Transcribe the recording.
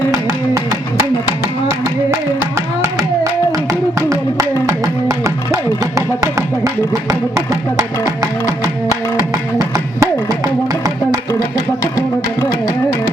உன்னை தானே நானே உசுருக்கு ஒழிச்சேனே. பச்சை பச்சை கிளி விட்டு விட்டு பட்டதில்லை. ஒண்ணு பட்டலுக்கு வெக்கப்பட்டு போனதில்லை.